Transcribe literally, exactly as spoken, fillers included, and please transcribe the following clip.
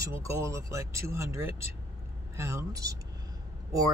Goal of like two hundred pounds, or